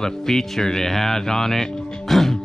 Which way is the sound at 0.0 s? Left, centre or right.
Centre.